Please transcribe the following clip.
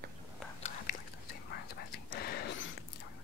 I'm so happy, like the same Mars,